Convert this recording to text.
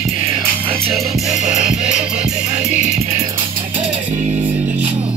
Down. I tell them never, ever, ever let my knee down. I got my speakers in the trunk.